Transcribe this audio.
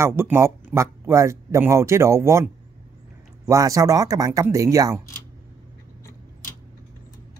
Bước 1, bật đồng hồ chế độ volt và sau đó các bạn cắm điện vào.